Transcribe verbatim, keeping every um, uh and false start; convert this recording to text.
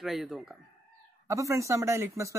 Try ചെയ്ത് നോക്കാം. അപ്പോൾ ഫ്രണ്ട്സ്, നമ്മുടെ ലിറ്റ്മസ്.